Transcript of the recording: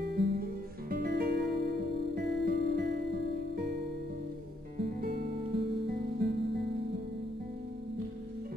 (no speech)